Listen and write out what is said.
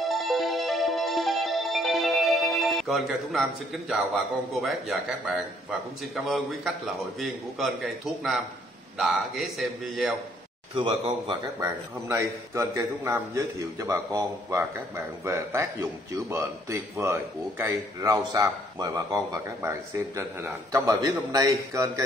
Kênh Cây Thuốc Nam xin kính chào bà con, cô bác và các bạn, và cũng xin cảm ơn quý khách là hội viên của kênh Cây Thuốc Nam đã ghé xem video. Thưa bà con và các bạn, hôm nay kênh Cây Thuốc Nam giới thiệu cho bà con và các bạn về tác dụng chữa bệnh tuyệt vời của cây rau sam. Mời bà con và các bạn xem trên hình ảnh. Trong bài viết hôm nay, kênh Cây